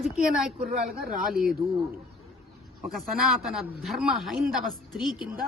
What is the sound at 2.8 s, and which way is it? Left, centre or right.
A man's voice, centre.